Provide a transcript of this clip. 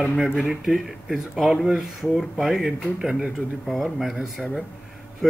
Permeability is always 4 pi into 10 raised to the power minus 7. So